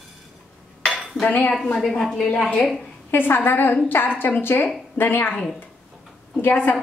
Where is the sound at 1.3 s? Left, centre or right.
Left.